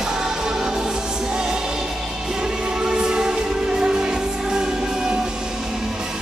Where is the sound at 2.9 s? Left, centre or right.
Centre.